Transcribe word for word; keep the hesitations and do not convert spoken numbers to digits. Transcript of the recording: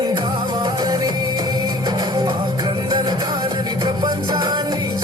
కావాలని, ఆ క్రందన కానని ప్రపంచాన్ని.